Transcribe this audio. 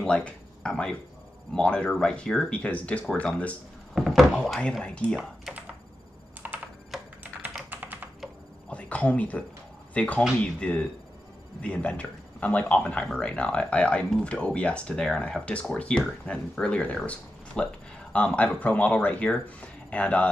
Like at my monitor right here because Discord's on this. Oh, I have an idea. Oh, they call me the inventor. I'm like Oppenheimer right now. I moved OBS to there and I have Discord here. And earlier there was flipped. I have a pro model right here, and